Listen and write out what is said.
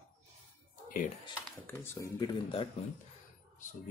A dash. Okay, so in between that one, so we